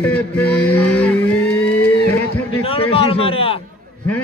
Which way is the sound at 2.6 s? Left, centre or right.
Centre.